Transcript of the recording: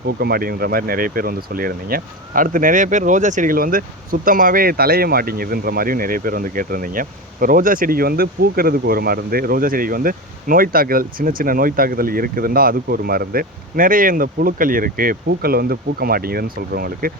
பூக்க மாட்டேங்குன்ற மாதிரி நிறைய பேர் வந்து சொல்லியிருந்தீங்க. அடுத்து நிறைய பேர் ரோஜா செடிகள் வந்து சுத்தமாகவே தலைய மாட்டேங்குதுன்ற மாதிரியும் நிறைய பேர் வந்து கேட்டிருந்தீங்க. இப்போ ரோஜா செடிக்கு வந்து பூக்கிறதுக்கு ஒரு மருந்து, ரோஜா செடிக்கு வந்து நோய் தாக்குதல், சின்ன சின்ன நோய் தாக்குதல் இருக்குதுன்னா அதுக்கு ஒரு மருந்து, நிறைய இந்த புழுக்கள் இருக்குது, பூக்கள் வந்து பூக்க மாட்டேங்குதுன்னு சொல்கிறவங்களுக்கு.